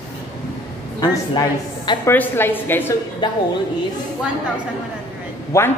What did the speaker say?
Ang slice. Ay, per slice, guys. So, the whole is 1,100.